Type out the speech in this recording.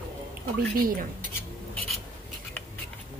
ก็บี้ๆหน่อย